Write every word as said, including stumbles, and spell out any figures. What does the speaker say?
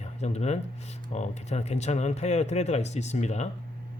이 정도면 어, 괜찮, 괜찮은 타이어 tread가 있, 있습니다.